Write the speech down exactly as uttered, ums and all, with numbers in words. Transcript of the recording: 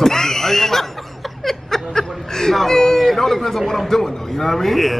I ain't gonna lie. Nah, it all depends on what I'm doing though, you know what I mean? Yeah.